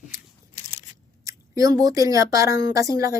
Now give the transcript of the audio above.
Yung butil niya parang kasing laki.